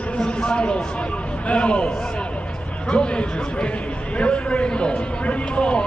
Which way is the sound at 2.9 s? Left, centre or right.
Left.